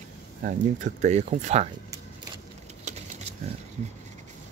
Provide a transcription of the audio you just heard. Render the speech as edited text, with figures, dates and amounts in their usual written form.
Nhưng thực tế không phải.